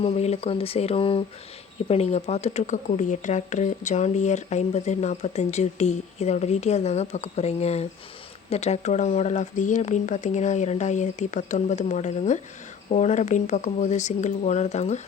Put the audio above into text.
மொபைலுக்கு வந்து சேரும். இப்போ நீங்கள் பார்த்துட்ருக்கக்கூடிய டிராக்டரு ஜாண்டியர் 5045D. இதோட டீட்டெயில் தாங்க பார்க்க போகிறீங்க. இந்த டிராக்டரோட model of the year அப்படின்னு பார்த்தீங்கன்னா 2019 மாடலுங்க. ஓனர் அப்படின்னு பார்க்கும்போது சிங்கிள் ஓனர் தாங்க.